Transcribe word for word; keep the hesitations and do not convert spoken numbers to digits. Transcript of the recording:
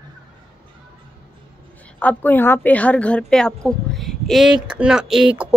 आपको यहाँ पे हर घर पे आपको एक ना एक।